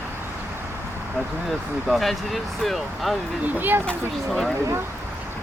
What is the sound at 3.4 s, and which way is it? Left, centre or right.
Speech, right.